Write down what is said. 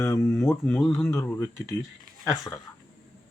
মোট মূলধন ধরবো ব্যক্তিটির 100 টাকা।